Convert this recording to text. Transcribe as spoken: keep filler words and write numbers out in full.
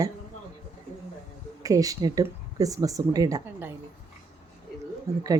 കേഷ്നട്ടും ക്രിസ്മസും കൂടി ഇടാം. അത്.